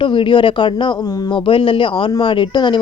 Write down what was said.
Video ರೆಕಾರ್ಡ್ನ ಮೊಬೈಲ್ನಲ್ಲಿ on ಮಾಡಿಟ್ಟು ನಾನು.